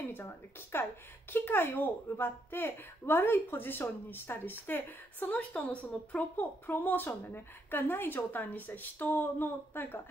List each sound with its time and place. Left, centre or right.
0.1 s a woman's voice: left